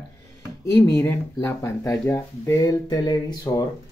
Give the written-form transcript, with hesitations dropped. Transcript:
Y miren la pantalla del televisor.